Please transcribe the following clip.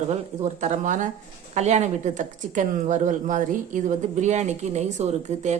வறுவல். இது ஒரு தரமான கல்யாண வீட்டு சிக்கன் வறுவல் மாதிரி. இது வந்து பிரியாணிக்கு, நெய் சோறுக்கு,